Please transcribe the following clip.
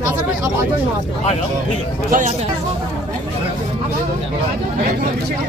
आप आ जाओ।